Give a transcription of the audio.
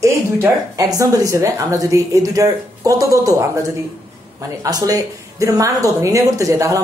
এই দুইটার এক্সাম্পল হিসেবে আমরা যদি এই দুইটার কত কত আমরা যদি মানে আসলে দুইটার মান কত নির্ণয় করতে চাই, তাহলে।